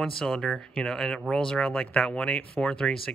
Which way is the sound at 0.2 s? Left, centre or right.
Centre.